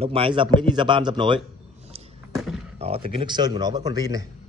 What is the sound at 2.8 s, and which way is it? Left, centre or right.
A man's voice, right.